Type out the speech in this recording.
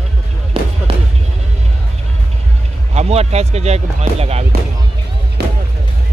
हमहू 28 के जाके भांज लगावे।